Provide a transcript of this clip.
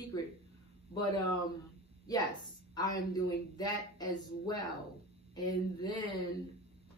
Secret. But yes, I'm doing that as well. And then